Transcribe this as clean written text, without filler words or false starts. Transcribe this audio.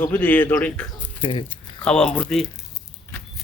Pidi dorik. Khawam purti.